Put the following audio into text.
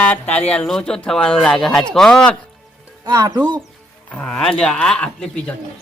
તારી આ લોચો થવાનો લાગે હાચકોક. આ આટું. હા, લ્યો, આ આટલી પીજો.